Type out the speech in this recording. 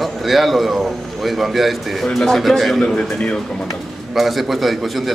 Real o es bambeada ¿Cuál es la situación de los detenidos, comandante? Van a ser puestos a disposición de